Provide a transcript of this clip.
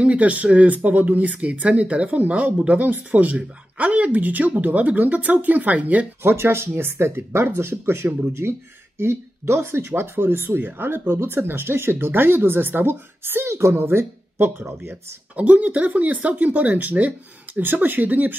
I też z powodu niskiej ceny telefon ma obudowę z tworzywa. Ale jak widzicie, obudowa wygląda całkiem fajnie, chociaż niestety bardzo szybko się brudzi i dosyć łatwo rysuje, ale producent na szczęście dodaje do zestawu silikonowy pokrowiec. Ogólnie telefon jest całkiem poręczny, trzeba się jedynie